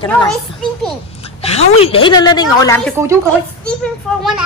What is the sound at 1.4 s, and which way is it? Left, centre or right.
A woman's voice, centre.